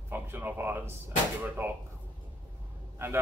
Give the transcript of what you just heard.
Function of ours and give a talk. And